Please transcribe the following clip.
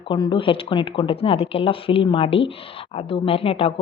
ಹೆಚ್ಕೊಂಡು ಇಟ್ಕೊಂಡಿರ್ತೀನಿ. ಅದಕ್ಕೆಲ್ಲ ಫಿಲ್ ಮಾಡಿ ಅದು ಮ್ಯಾರಿನೇಟ್ ಆಗೋ.